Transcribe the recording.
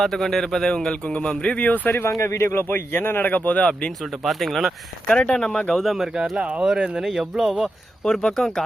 பார்த்து கொண்டு இருப்பது உங்கள் குங்குமம் ரிவ்யூ. சரி வாங்க வீடியோக்குள்ள போய் என்ன நடக்க போகுது அப்படின்னு சொல்லிட்டு பார்த்தீங்கன்னா, கரெக்டாக நம்ம கௌதம் இருக்கார்ல, அவர் இருந்துன்னு எவ்வளோவோ ஒரு பக்கம்.